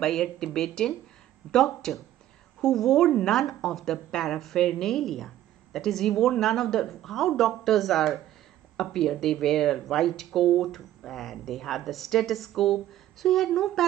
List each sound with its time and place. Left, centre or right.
0.0 s speech: centre